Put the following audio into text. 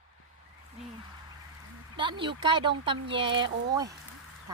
นี่ ด้านอยู่ใกล้ดงตำแย โอ้ย